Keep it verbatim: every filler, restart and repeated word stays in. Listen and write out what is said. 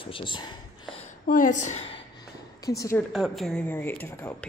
Which is why it's considered a very, very difficult piece.